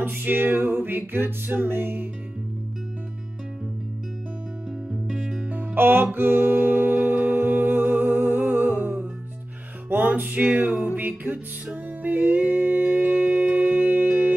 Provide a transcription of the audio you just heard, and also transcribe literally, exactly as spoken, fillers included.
You be good to me? August, won't you be good to me?